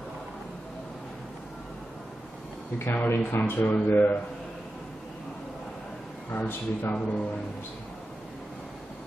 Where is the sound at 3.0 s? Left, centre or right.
Left.